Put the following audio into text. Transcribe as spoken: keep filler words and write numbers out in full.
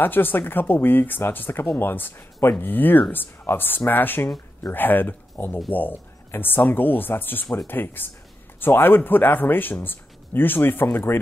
Not just like a couple weeks, not just a couple months, but years of smashing your head on the wall. And some goals, that's just what it takes. So I would put affirmations, usually from the greatest